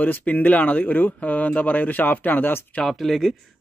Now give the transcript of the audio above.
ഒരു സ്പിൻഡിലാണത്, ഒരു എന്താ പറയുക, ഒരു ഷാഫ്റ്റാണത്. ആ ഷാഫ്റ്റിലേക്ക്